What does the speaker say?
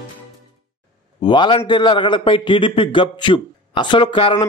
వాలంటీర్ల రగడపై టీడీపీ గప్చుప్, అసలు కారణం.